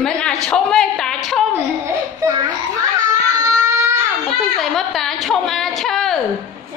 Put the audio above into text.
មិនអាឈុំទេតាឈុំ តា អត់ទៅស្អីមកតាឈុំអាឈើ។